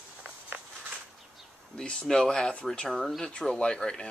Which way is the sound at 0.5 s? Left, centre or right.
Right.